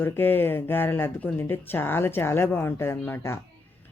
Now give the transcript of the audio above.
సొరకాయ గారెలు అద్దుకుని తింటే చాలా చాలా బాగుంటుంది అన్నమాట.